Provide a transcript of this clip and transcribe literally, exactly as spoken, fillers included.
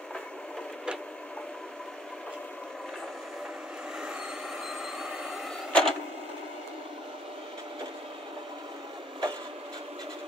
(no speech)